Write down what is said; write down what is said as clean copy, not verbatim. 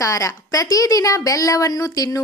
ಪ್ರತಿದಿನ ಬೆಲ್ಲವನ್ನು ತಿನ್ನುವ.